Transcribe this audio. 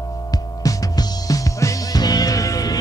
(no speech)